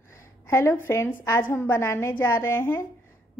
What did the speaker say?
Hello friends, आज हम बनाने जा रहे हैं।